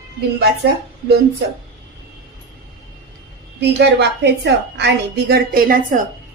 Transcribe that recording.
लिंबाचं लोणचं, बिगर वाफेचं आणि बिगर तेलाचं.